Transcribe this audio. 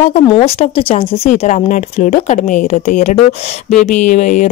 ಆಗ most of the chances ಈ ಥರ ಅಮ್ನಿಯಾಟಿಕ್ ಫ್ಲೂಯಿಡ್ ಕಡಿಮೆ ಇರುತ್ತೆ. ಎರಡು ಬೇಬಿ.